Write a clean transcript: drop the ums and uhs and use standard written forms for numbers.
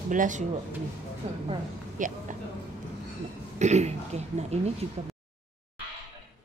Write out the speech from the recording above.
11 euro nih. Ya. Oke, nah ini juga.